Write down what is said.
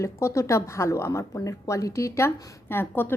কতটা ভালো, আমার পণ্যের কোয়ালিটিটা কত।